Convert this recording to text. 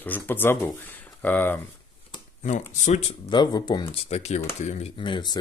Уже подзабыл. Ну, суть, да, вы помните, такие вот имеются.